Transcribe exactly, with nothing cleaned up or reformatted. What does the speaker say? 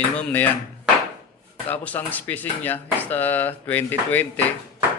Minimum na yan. Tapos ang spacing niya is uh, twenty twenty.